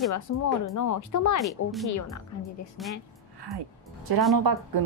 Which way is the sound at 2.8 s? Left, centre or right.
Centre.